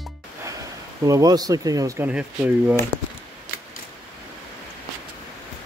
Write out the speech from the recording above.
Well, I was thinking I was going to have to